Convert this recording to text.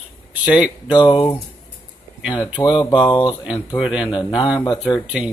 Shape dough into 12 balls and put in a 9 by 13